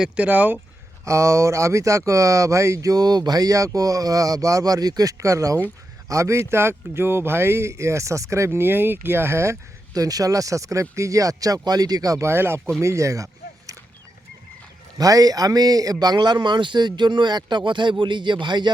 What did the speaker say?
देखते रहो। और अभी तक भाई जो भैया को बार बार रिक्वेस्ट कर रहा हूँ, अभी तक जो भाई सब्सक्राइब नहीं किया है तो इंशाल्लाह सब्सक्राइब कीजिए, अच्छा क्वालिटी का बैल आपको मिल जाएगा। ভাই, আমি বাংলার মানুষের জন্য একটা কথাই বলি যে ভাইজান।